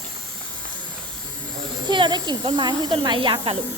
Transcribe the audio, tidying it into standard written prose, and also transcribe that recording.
ที่เราได้กิ่งต้นไม้ที่ต้นไม้ยักษ์อะลูก